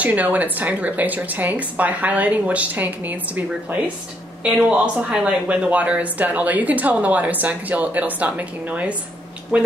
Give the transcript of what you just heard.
You know when it's time to replace your tanks by highlighting which tank needs to be replaced. And we'll also highlight when the water is done, although you can tell when the water is done because it'll stop making noise. When